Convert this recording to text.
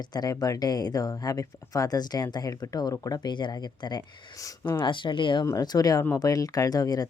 ಇರ್ತಾರೆ. ಬರ್ಡೇ ಇದು, happy fathers day ಅಂತ ಹೇಳಿಬಿಟ್ಟು ಅವರು ಕೂಡ ಬೇಜಾರಾಗಿರ್ತಾರೆ. ಅಷ್ಟರಲ್ಲಿ ಸೂರ್ಯ ಅವ್ರ ಮೊಬೈಲ್ ಕಳೆದೋಗಿರುತ್ತೆ.